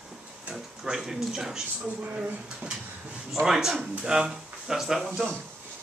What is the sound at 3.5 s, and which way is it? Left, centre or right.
Speech, centre.